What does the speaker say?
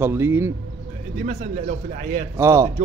مصلين. دي مثلا لو في الأعياد، في صلاة.